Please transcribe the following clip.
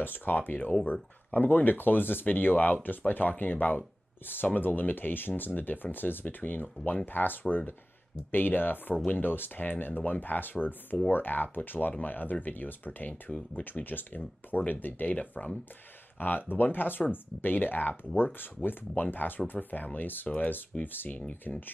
Just copied over. I'm going to close this video out just by talking about some of the limitations and the differences between 1Password Beta for Windows 10 and the 1Password 4 app, which a lot of my other videos pertain to, which we just imported the data from. The 1Password Beta app works with 1Password for Families. So as we've seen, you can